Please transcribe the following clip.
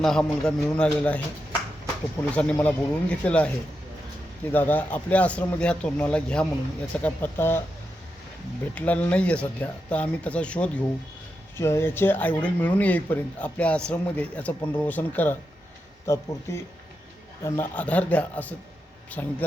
हा मुलगा मिळून आलेला आहे. तो पोलिसांनी मला बोलवून घेतलेला आहे की दादा, आपल्या आश्रममध्ये ह्या तरुणाला घ्या म्हणून. याचा काय पत्ता भेटलेला नाही आहे सध्या, तर आम्ही त्याचा शोध घेऊ. याचे आईवडील मिळून येईपर्यंत आपल्या आश्रममध्ये याचं पुनर्वसन करा, तात्पुरती यांना आधार द्या असं सांगितलं.